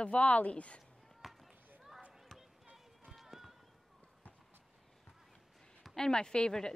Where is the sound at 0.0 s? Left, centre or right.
Left.